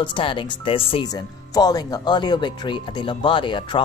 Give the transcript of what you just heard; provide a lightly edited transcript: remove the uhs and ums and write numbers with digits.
Standings this season, following an earlier victory at the Lombardia Trophy.